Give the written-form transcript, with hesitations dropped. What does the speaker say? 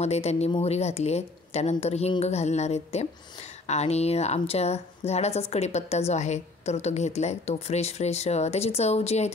त्यांनी मोहरी घातली आहे, त्यानंतर हिंग घालणार आहेत ते. आणि आमच्या झाडाचाच कढीपत्ता जो आहे तर तो घेतला आहे, तो फ्रेश फ्रेश, त्याची चव जी आहे.